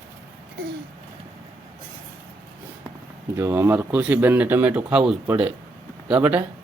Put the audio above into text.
જો અમારે ખુશીબેનને ટમેટું ખાવું જ પડે, કા બેટા?